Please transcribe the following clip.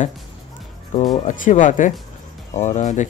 तो अच्छी बात है। और देखिए।